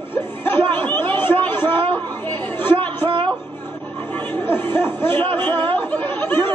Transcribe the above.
Shot town. Shot town. Shot town. Get